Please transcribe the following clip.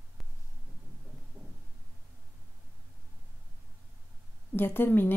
Ya terminé.